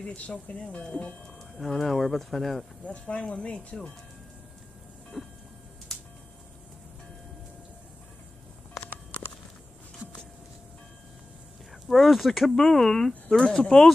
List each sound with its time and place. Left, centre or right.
0.0 s speech: left
1.6 s speech: centre
2.8 s speech: left
5.2 s vehicle: centre
5.9 s a sound: centre
8.7 s a sound: left
11.9 s speech: centre
12.4 s speech: centre